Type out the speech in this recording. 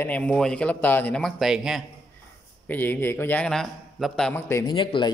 Anh em mua những cái lobster thì nó mất tiền ha. Cái gì cũng gì có giá của nó. Lobster mất tiền thứ nhất là.